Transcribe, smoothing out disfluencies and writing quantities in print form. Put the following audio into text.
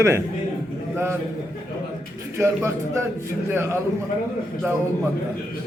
Değil mi? Daha tüccar baktı da şimdi alım daha olmadı.